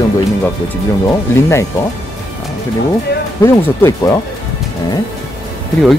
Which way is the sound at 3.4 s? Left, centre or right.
Centre.